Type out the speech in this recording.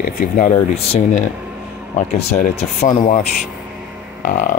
If you've not already seen it, like I said, it's a fun watch.